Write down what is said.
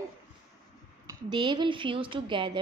They will fuse together.